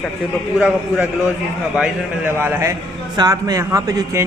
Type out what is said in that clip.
सकते हो। तो पूरा का पूरा ग्लोज इसमें वाइजर मिलने वाला है। साथ में यहाँ पे जो चेंज।